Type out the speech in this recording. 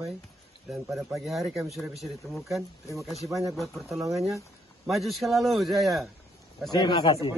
Dan pada pagi hari kami sudah bisa ditemukan. Terima kasih banyak buat pertolongannya. Maju selalu, Jaya. Terima kasih.